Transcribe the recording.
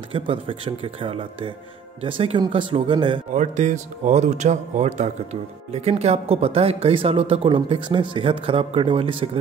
के परफेक्शन के ख्याल आते हैं। जैसे कि उनका स्लोगन है, और तेज, और ऊंचा, और ताकतवर। लेकिन क्या आपको पता है कई सालों तक ओलंपिक्स ने सेहत खराब करने वाली सिगरेट